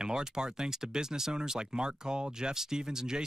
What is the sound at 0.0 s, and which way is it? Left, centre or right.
Speech, right.